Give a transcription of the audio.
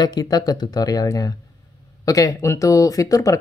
Kita ke tutorialnya. Oke, untuk fitur.